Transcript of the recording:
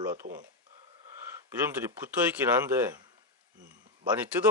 몰라도 mealworm들이 붙어있긴 한데 많이 뜯어.